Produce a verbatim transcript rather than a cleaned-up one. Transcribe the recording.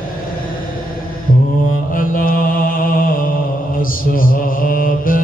وعلى أصحاب.